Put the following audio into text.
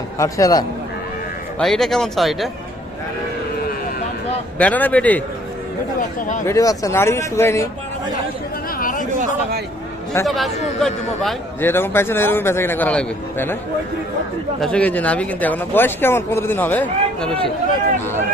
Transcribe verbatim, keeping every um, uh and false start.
হাট সেরা। ভাই, এটা কেমন চাই? এটা বেটা না বেটি? বেটি বাচ্চা, নাড়ি শুকায়নি। হ্যাঁ? যেরকম পাইছেন এরকম বেচা কিনা করা লাগবে, তাই না? দর্শক, এই যে নাভি কিন্তু এখনো। বয়স কেমন? পনেরো দিন হবে না বেশি?